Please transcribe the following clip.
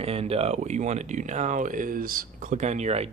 And what you want to do now is click on your ID.